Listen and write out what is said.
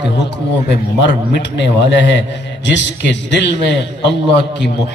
के हुक्मों पे मर मिटने वाला है, जिसके दिल में अल्लाह की।